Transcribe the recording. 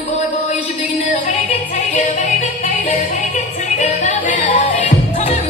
Boy, boy, you should big enough. Take it, baby, baby, take it, love it. Come here.